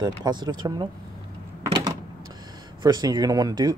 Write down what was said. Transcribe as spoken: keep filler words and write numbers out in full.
The positive terminal. First thing you're gonna wanna do